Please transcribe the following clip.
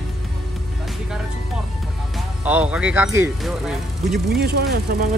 Ganti karet support atas. Oh, kaki-kaki. Bunyi-bunyi soalnya sama.